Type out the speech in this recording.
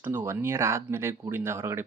ಒಂದು 1 ಇಯರ್ ಆದಮೇಲೆ ಗೂಡಿಂದ ಹೊರಗಡೆ.